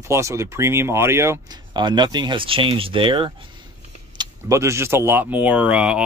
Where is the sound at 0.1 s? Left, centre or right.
Centre.